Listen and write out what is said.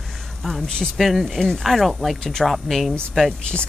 She's been in, I don't like to drop names, but she's